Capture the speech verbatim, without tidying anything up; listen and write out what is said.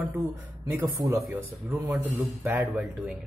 Want to make a fool of yourself. You don't want to look bad while doing it.